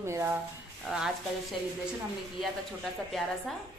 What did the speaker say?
मेरा आज का जो सेलिब्रेशन हमने किया था छोटा सा प्यारा सा।